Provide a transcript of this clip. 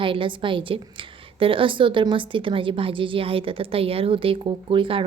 खायलाच पाहिजे. तर असो, तर मस्त इथं माझी भाजी जी आहे आता तयार होते. एक उकळी काढून.